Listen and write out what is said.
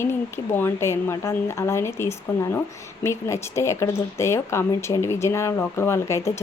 క్లీనింగ్కి బాగుంటాయి అన్నమాట. అలానే తీసుకున్నాను. మీకు నచ్చితే ఎక్కడ దొరుకుతాయో కామెంట్ చేయండి. విజయనగరం లోకల్ వాళ్ళకైతే.